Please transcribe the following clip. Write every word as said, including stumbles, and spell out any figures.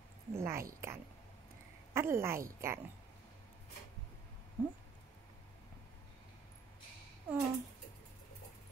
อะไรกัน อะไรกัน อืม